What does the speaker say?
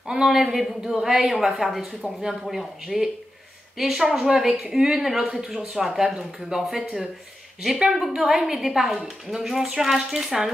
On enlève les boucles d'oreilles, on va faire des trucs, on revient pour les ranger. Les chats, on joue avec une, l'autre est toujours sur la table. Donc en fait, j'ai plein de boucles d'oreilles mais dépareillées. Donc je m'en suis racheté, c'est un